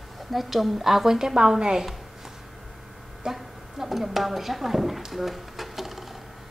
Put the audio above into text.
Nói chung, à quên, cái bao này chắc nó cũng dùng bao này rất là nặng rồi.